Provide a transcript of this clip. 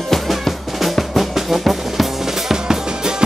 (no speech)